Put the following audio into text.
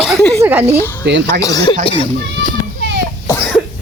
গানি। থাকে থাকে।